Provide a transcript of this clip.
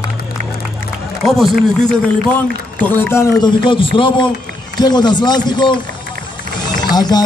Όπως συνηθίζεται λοιπόν, το γλεντάνε με το δικό τους τρόπο, καίγοντας λάστιχο.